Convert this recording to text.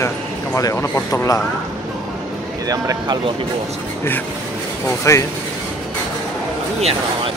Como leones por todos lados, ¿eh? Y de hombres calvos y búhos. Pues sí. Mierda.